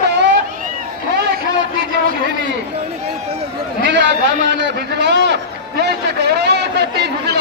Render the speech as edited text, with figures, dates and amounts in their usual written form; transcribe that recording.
खेळ खेळती जीव घेणी, निळ्या घामानं भिजला, देश गौरवासाठी झिजला.